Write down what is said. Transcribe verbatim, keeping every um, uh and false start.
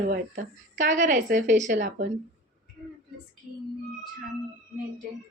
वाटतं. का करायचं आहे फेशियल आपण? आपलं स्किन छान मेंटेन.